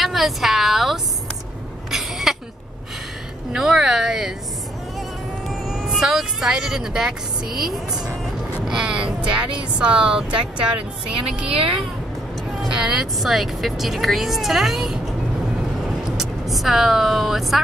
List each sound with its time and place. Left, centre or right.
0.0 s a woman's voice: centre
1.9 s a sound: centre
3.5 s speech: centre
5.5 s speech: centre
8.6 s speech: centre
16.2 s speech: centre